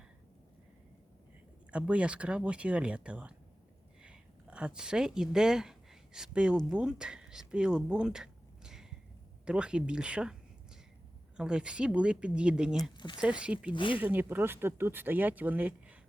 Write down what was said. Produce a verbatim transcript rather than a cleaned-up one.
Або яскраво фіолетова. А це іде спилбунд, спилбунд трохи більша, але всі були під'їдені. Оце всі під'їжені, просто тут стоять вони.